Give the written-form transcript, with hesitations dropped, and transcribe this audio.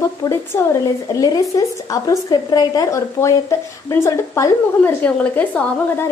பிடிச்ச ஒரு லிரிசிஸ்ட், அப்புறம் ஸ்கிரிப்ட் ரைட்டர், ஒரு போயட் அப்படின்னு சொல்லிட்டு பல்முகம் இருக்கு உங்களுக்கு. ஸோ அவங்க தான்.